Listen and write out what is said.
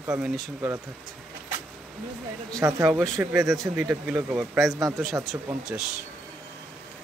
Combination করা থাকছে। সাথে অবশ্যই পেয়ে যাচ্ছেন দুইটা pillow cover. Price মাত্র 750।